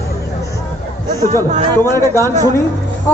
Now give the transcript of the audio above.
তো চলো তোমার একটা গান শুনি।